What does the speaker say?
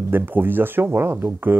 D'improvisation, voilà. Donc.